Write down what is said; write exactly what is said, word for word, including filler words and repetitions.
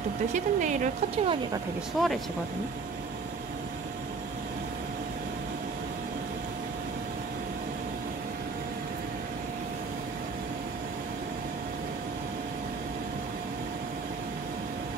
그때부터 hidden nail을 커팅하기가 되게 수월해지거든요.